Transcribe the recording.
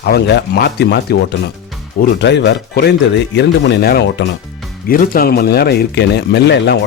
அவங்க மாற்றி மாற்றி ஓட்டணும். ஒரு டிரைவர் குறைந்தது 2 மணி நேரம் ஓட்டணும். 24 மணி நேரம் இருக்கேன்னு மெல்ல எல்லாம்.